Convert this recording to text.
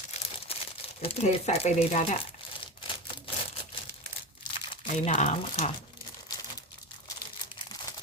จะเทใส่ไปในนั้นอะ ในน้ำอะค่ะ